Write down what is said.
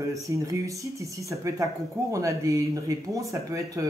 C'est une réussite ici, ça peut être un concours, on a une réponse, ça peut être...